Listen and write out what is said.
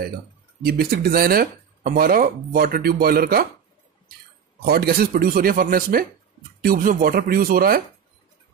ये basic design है हमारा water tube boiler का। Hot gases produce हो रही है फर्नेस में, ट्यूब्स में वाटर प्रोड्यूस हो रहा है।